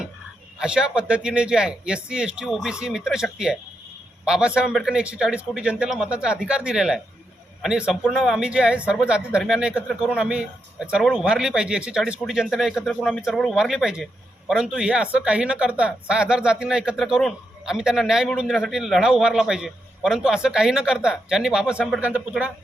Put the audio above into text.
अशा पद्धतीने जे आहे SC, ST, OBC मित्रशक्ती आहे. बाबासाहेब आंबेडकरांनी 140 कोटी जनतेला मताचा अधिकार दिलेला आहे आणि संपूर्ण आम्ही जे आहे सर्व जाती धर्मियांना एकत्र करून आम्ही चळवळ उभारली पाहिजे. 140 कोटी जनतेला एकत्र करून आम्ही चळवळ उभारली पाहिजे. परंतु हे असं काही न करता 6000 जातींना एकत्र करून आम्ही त्यांना न्याय मिळवून देण्यासाठी लढा उभारला पाहिजे. परंतु असं काही न करता ज्यांनी बाबासाहेब आंबेडकरांचा पुतळा.